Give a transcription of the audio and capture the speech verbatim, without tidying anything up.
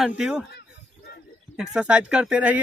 Continue exercise करते रहिए।